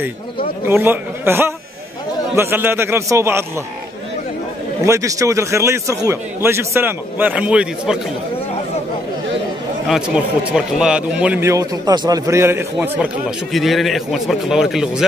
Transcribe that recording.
والله ها لا خلى هذاك راه مصوب عبد الله. والله يدير التواد الخير، الله يسر خويا، الله يجيب السلامة، الله يرحم الوالدين تبارك الله. ها أنتم الخوت تبارك الله، هادو مول 113,000 ريال الاخوان تبارك الله. شوف كي دايرين الاخوان تبارك الله، ولكن الغزال.